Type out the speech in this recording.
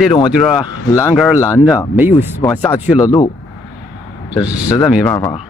这种就是栏杆拦着，没有往下去了路，这是实在没办法。